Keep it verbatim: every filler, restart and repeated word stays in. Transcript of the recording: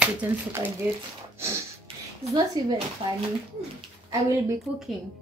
Eating spaghetti. It's not even funny. I will be cooking.